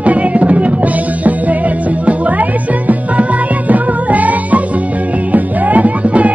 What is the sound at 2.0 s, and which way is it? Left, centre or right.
Music, right.